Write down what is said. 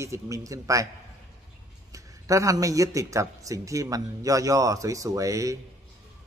20 มิลขึ้นไป ถ้าท่านไม่ยึดติดกับสิ่งที่มันย่อๆ สวยๆ